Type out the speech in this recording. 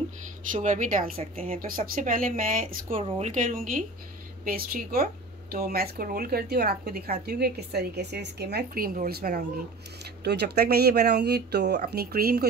Sugar भी डाल सकते हैं। तो सबसे पहले मैं इसको रोल करूँगी पेस्ट्री को। तो मैं इसको रोल करती हूँ और आपको दिखाती हूँ कि किस तरीके से इसके मैं क्रीम रोल्स बनाऊँगी। तो जब तक मैं ये बनाऊँगी तो अपनी क्रीम को।